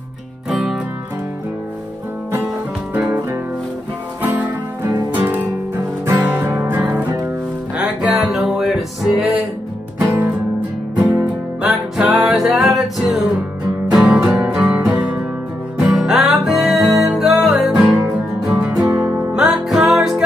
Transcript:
I got nowhere to sit. My guitar's out of tune. I've been going. My car's got